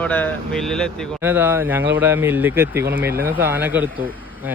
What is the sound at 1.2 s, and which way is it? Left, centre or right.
Speech, centre.